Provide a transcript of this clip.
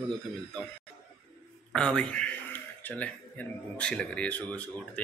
धो के मिलता हूँ। हाँ भाई चले यार, भूख सी लग रही है सुबह सुबह उठते।